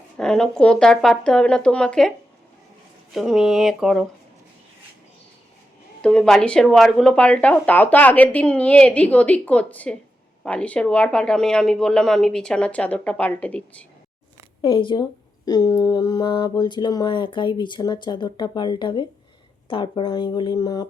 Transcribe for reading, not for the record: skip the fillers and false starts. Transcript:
কোঁত আর পারতে হবে না তোমাকে, তুমি এ করো, তুমি বালিশের ওয়ারগুলো পাল্টাও। তাও তো আগের দিন নিয়ে এদিক ওদিক করছে। বালিশের ওয়ার পাল্টা, আমি আমি বললাম আমি বিছানার চাদরটা পাল্টে দিচ্ছি। এই যে মা বলছিল মা একাই বিছানার চাদরটা পাল্টাবে, তারপর আমি বলি মা।